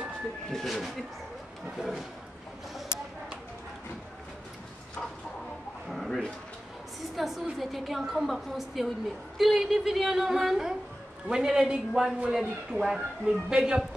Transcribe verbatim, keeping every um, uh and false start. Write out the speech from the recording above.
Take it in. Take it in. Alright, ready. Sister Suzette, you can come back and stay with me. Delete the video now, man. Mm-hmm. When you dig one hole, you dig two. I me beg you.